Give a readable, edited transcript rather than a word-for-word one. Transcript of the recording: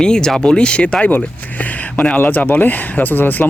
যা বলি সে তাই বলে, মানে আল্লাহ যা বলে রাসূল সাল্লাল্লাহু আলাইহি ওয়াসাল্লাম।